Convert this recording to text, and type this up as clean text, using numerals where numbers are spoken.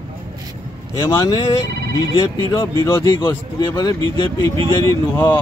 ଏମାନେ ବିଜେପିର ବିରୋଧୀ ଗୋଷ୍ଠୀ, ଏମାନେ ବିଜେପି ବିଜେଡି ନୁହଁ।